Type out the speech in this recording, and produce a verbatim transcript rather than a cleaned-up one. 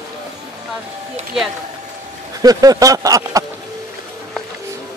A, jedan.